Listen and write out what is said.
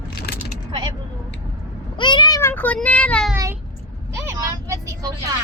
ขอแอบดู อุ้ยได้มังคุดแน่เลย ก็เห็นมันเป็นสีขาว